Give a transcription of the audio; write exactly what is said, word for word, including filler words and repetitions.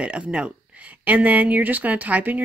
Of note. And then you're just gonna type in your